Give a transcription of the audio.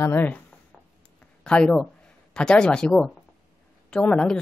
가위로 다 자르지 마시고 조금만 남겨주세요.